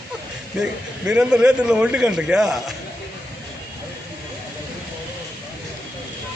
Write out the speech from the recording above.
మీరంతా రేతుల్లో 1 గంటకా?